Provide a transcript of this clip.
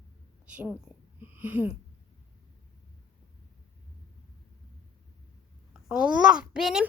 Şimdi. Allah benim.